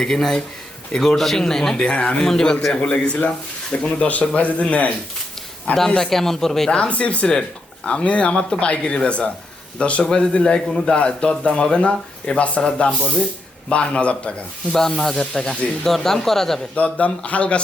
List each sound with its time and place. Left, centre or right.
0.0 s speech: centre
1.8 s a man's voice: left
2.2 s a man's voice: centre; by 4.9 s left
6.0 s speech: centre
6.7 s a man's voice: left
14.7 s speech: centre
16.7 s a man's voice: left